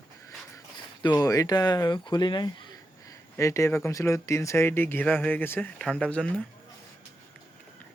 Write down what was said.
তো এটা খুলি নাই, এটা এরকম ছিল, তিন সাইডে ঘেরা হয়ে গেছে ঠান্ডার জন্য।